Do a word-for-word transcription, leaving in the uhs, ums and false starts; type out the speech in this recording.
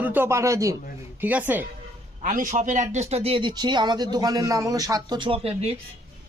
দ্রুত পাঠিয়ে দিন, ঠিক আছে? আমি শপের অ্যাড্রেসটা দিয়ে দিচ্ছি। আমাদের দোকানের নাম হলো সাতশো ছোঁয়া ফেব্রিক্স।